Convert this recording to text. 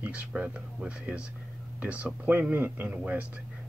He expressed with his disappointment in West.